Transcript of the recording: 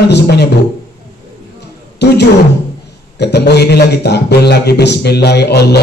Itu semuanya, Bu? 7. Ketemu ini lagi, takbir lagi, bismillah, Allah.